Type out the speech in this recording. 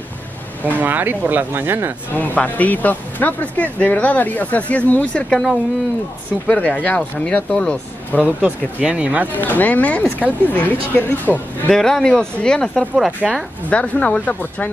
Como a Ari por las mañanas. Un patito. No, pero es que de verdad, Ari, o sea, sí es muy cercano a un súper de allá. O sea, mira todos los productos que tiene y más. Me, Calpis de leche, qué rico. De verdad, amigos, si llegan a estar por acá, darse una vuelta por China.